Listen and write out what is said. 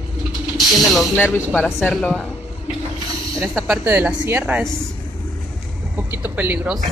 Tiene los nervios para hacerlo, ¿eh? En esta parte de la sierra es un poquito peligroso.